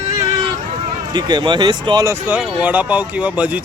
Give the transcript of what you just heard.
ठीक आहे, मग हे स्टॉल असतं वडापाव किंवा भजी.